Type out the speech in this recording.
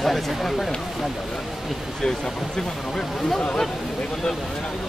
Se desaparece cuando nos vemos.